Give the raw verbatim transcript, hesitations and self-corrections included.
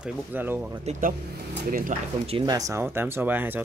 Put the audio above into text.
Facebook, Zalo hoặc là TikTok. Số điện thoại không chín ba sáu tám sáu ba hai sáu.